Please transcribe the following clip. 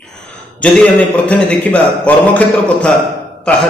ଯଦି ଆମେ ପ୍ରଥମେ ଦେଖିବା କର୍ମକ୍ଷେତ୍ର କଥା, ତାହା।